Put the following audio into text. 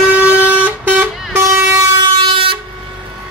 (no speech)